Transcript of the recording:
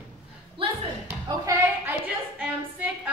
Listen, okay? I just am sick.